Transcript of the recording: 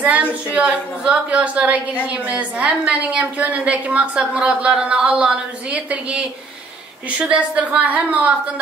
Ham shu uzoq yoshlarga kirgimiz, hammaning ham ko'nglidagi maqsad murodlarini Allohning o'zi yetirgi. Shu dasturxon hamma vaqtida.